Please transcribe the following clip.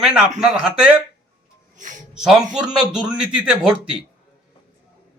আপনার হাতে সম্পূর্ণ দুর্নীতিতে ভর্তি।